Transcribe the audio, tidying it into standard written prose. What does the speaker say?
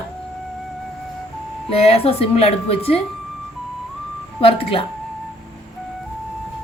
லேசாக சிம்மில் அடுப்பு வச்சு வறுத்துக்கலாம்.